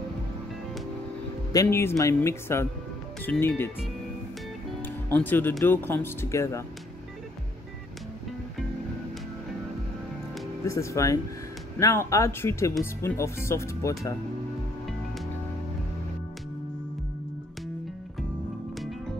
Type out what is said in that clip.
Then use my mixer to knead it until the dough comes together. This is fine. Now add 3 tablespoons of soft butter.